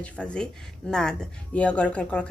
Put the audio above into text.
De fazer nada. E agora eu quero colocar.